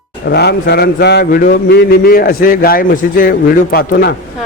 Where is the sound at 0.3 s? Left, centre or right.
Left.